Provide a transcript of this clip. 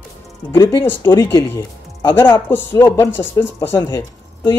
Gripping story के लिए अगर आपको slow burn suspense पसंद है तो ये।